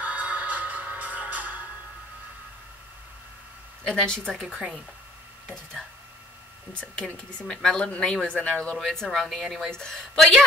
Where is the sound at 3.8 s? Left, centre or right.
Centre.